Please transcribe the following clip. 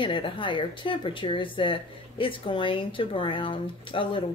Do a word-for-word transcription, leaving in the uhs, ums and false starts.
At a higher temperature is that it's going to brown a little.